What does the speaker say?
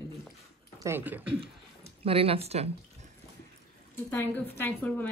Thank you. Marina's turn. Thankful for my.